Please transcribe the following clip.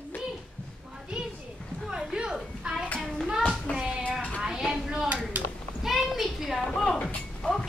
Me? What is it? Who are you? I am a snail. I am lonely. Take me to your home.